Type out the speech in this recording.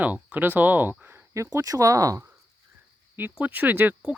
그래서 이 고추 이제 꼭.